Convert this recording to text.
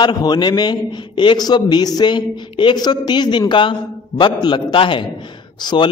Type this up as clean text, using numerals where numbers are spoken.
होने में 120 से 130 दिन का वक्त लगता है।